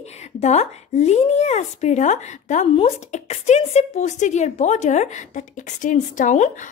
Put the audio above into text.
The linea aspera, the most extensive posterior border that extends down.